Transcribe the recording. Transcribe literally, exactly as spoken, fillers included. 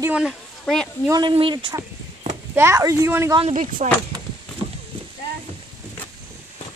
Do you want to ramp? You wanted me to try that, or do you want to go on the big slide? That.